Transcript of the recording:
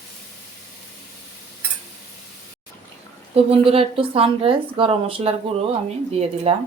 তো বন্ধুরা, একটু সানরাইজ গরম মশলার গুঁড়ো আমি দিয়ে দিলাম।